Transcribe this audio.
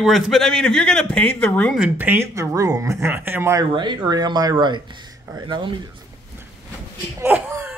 Worth, but I mean, if you're going to paint the room, then paint the room. Am I right or am I right? All right, now let me just... Oh.